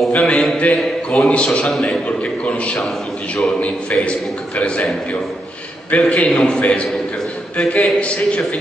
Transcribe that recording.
Ovviamente con i social network che conosciamo tutti i giorni, Facebook per esempio. Perché non Facebook? Perché se ci